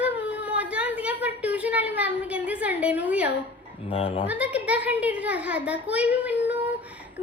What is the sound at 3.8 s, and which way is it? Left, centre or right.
Speech, left.